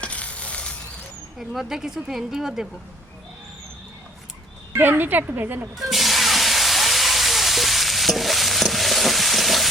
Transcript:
এর মধ্যে কিছু ভেন্ডিও দেব। ভেন্ডিটা একটু ভেজে নেব।